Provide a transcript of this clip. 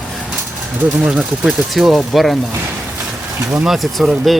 А тут можна купити цілого барана. 12,49.